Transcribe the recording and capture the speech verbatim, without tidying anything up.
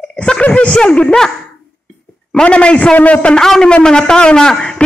Sacrificial gyud na. Mao na may suno tan-aw nimo mga tao nga.